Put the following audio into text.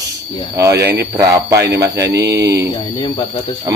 Ya. Oh, yang ini berapa ini Masnya ini? Ya, ini 450.